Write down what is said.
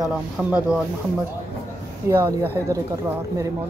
अला मुहम्मद व आल मुहम्मद या अली हैदर कर्रार मेरे मौला।